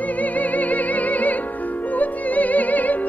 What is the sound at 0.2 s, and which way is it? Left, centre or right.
Music, left.